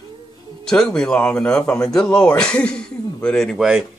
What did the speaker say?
Took me long enough. I mean, good lord. But anyway.